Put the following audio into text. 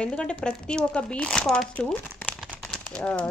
ఎందుకంటే ప్రతి ఒక్క బీడ్ కాస్టు.